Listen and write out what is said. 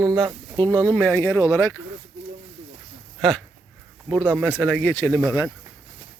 Kullanılmayan yer olarak. Heh, buradan mesela geçelim hemen.